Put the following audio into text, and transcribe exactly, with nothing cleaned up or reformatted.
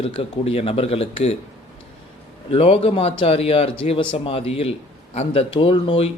இருக்கக்கூடிய நபர்களுக்கு லோகமாச்சாரியார் ஜீவசமாதியில் அந்த தோல் நோய்.